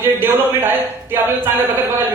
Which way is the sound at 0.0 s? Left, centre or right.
Right.